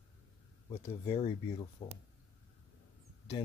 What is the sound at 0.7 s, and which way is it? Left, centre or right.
Speech, left.